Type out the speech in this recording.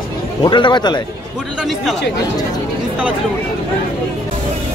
হোটেলটা কয়তলায়? হোটেলটা নিচতলা, নিচতলা ছিল হোটেল।